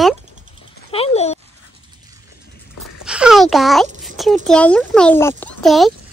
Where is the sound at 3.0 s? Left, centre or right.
Centre.